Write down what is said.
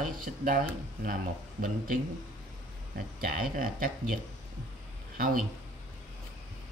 Xích đói là một bệnh chứng chảy ra chất dịch hôi.